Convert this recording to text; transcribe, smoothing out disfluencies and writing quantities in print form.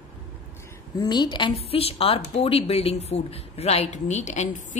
Meat and fish are body building food. Right, meat and fish.